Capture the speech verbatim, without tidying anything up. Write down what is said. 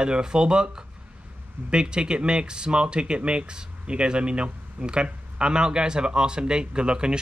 Either a full book, big ticket mix, small ticket mix. You guys let me know. Okay? I'm out, guys. Have an awesome day. Good luck on your